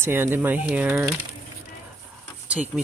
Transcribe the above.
Sand in my hair. Take me.